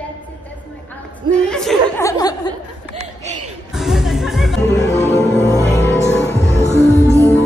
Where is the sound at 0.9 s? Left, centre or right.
Centre.